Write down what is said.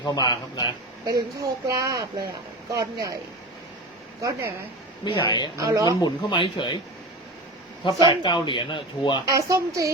เข้ามาครับนะ เป็นโชคลาภเลยอ่ะก้อนใหญ่ ก้อนใหญ่ไหม ไม่ใหญ่อะ เอาเหรอ มันหมุนเข้ามาเฉยถ้า8-9 เหรียญอะชัวร์ อ่ะส้มจี